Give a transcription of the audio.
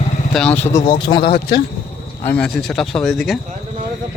তো এখন শুধু বক্স বাঁধা হচ্ছে আর machine set up সব এদিকে।